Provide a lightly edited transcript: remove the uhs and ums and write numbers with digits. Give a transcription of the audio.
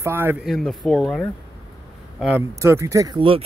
5 in the 4Runner. So if you take a look